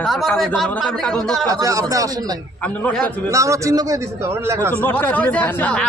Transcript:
আপনি আসেন নাই। আপনি নটকা ছিলেন। না, আমরা চিহ্ন করে দিছি তো, ওখানে লেখা আছে। নটকা ছিলেন।